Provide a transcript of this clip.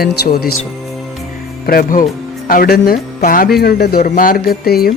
ചോദിച്ചു, പ്രഭു, അവിടുന്ന് പാപികളുടെ ദുർമാർഗത്തെയും